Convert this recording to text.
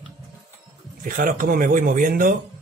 Fijaros cómo me voy moviendo.